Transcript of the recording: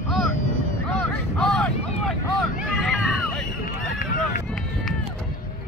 Hard, hard, hard, hard.